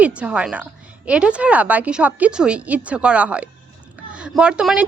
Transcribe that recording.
ইচ্ছা হয় না। এটা ছাড়া বাকি সব কিছুই ইচ্ছা করা হয়। বর্তমানে।